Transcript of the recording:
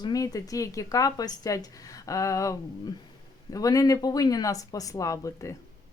Розумієте, ті, які капостять, вони не повинні нас послабити.